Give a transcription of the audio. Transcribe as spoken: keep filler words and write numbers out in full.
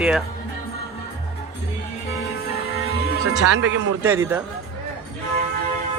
असं छानपैकी मूर्ती आहे तिथं.